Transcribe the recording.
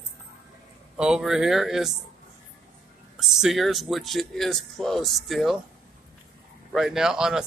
Over here is Sears, which it is closed still right now on a